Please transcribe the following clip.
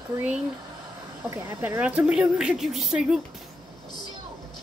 Green. Okay, I better not.